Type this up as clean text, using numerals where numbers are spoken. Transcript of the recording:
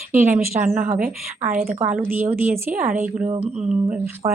নিরামিষ রান্না হবে। আর এই দেখো আলু দিয়েও দিয়েছি, আর এইগুলো।